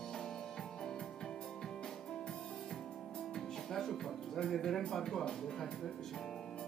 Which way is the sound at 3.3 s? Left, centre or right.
Centre.